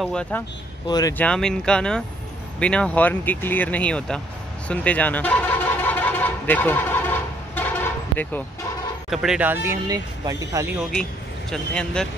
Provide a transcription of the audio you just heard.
हुआ था और जाम इनका ना बिना हॉर्न के क्लियर नहीं होता, सुनते जाना। देखो देखो, कपड़े डाल दिए हमने, बाल्टी खाली होगी, चलते हैं अंदर।